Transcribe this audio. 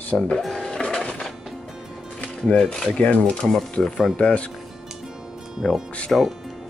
Send it. And that again will come up to the front desk. Milk stout.